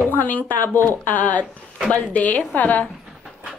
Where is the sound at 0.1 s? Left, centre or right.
Left.